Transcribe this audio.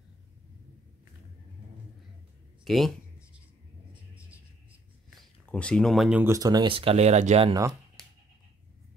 Okay? Kung sino man yung gusto ng eskalera dyan, no?